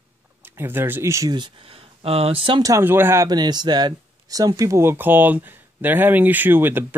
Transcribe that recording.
If there's issues, sometimes what happens is that some people will call, they're having issue with the